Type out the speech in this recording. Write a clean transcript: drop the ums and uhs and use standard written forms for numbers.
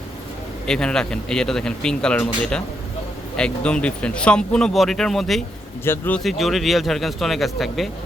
এখানে রাখেন, এই যেটা দেখেন পিঙ্ক কালারের মধ্যে, এটা একদম ডিফারেন্ট। সম্পূর্ণ বডিটার মধ্যেই জারদৌসি জরি রিয়েল ঝাড়খান্ড স্টোনের কাজ থাকবে।